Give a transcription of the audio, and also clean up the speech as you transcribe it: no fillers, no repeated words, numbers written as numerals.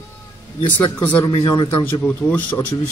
Jest lekko zarumieniony tam, gdzie był tłuszcz. Oczywiście.